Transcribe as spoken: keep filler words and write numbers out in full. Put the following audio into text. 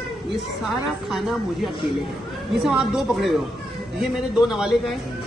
ये सारा खाना मुझे अकेले है। ये सब आप दो पकड़े हुए हो, ये मेरे दो नवाले का है।